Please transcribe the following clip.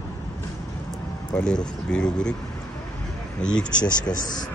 Полировка беру керек. Екі чашкасы.